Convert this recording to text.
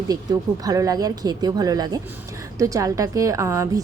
দেখতেও খুব ভালো লাগে আর খেতেও ভালো লাগে। তো চালটাকে।